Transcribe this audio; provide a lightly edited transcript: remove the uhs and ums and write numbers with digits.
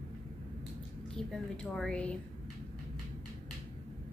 Keep inventory.